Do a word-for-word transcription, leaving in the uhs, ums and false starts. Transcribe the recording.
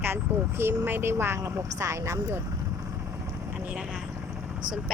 การปลูกที่ไม่ได้วางระบบสายน้ำหยด อันนี้นะคะ ส่วน